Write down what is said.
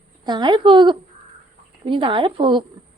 താഴെ പോകും കുഞ്ഞ്, താഴെ പോകും.